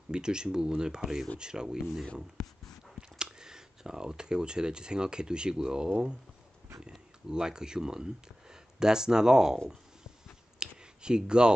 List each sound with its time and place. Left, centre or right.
0.1 s speech: centre
6.9 s speech: centre
10.6 s a sound: centre